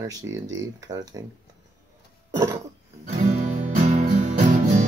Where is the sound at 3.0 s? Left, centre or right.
Right.